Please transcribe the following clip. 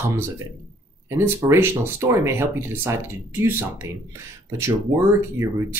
Comes of it. An inspirational story may help you to decide to do something, but your work, your routine,